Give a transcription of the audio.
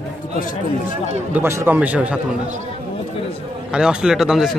2-5 কম বেশি হবে 7 মনের। আর অস্ট্রেলিয়াটার দাম যাচ্ছে?